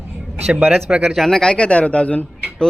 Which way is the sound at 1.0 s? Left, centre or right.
Centre.